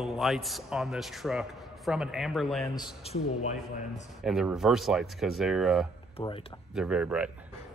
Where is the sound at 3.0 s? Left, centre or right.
Centre.